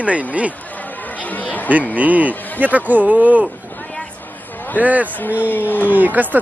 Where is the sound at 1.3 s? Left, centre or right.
Left.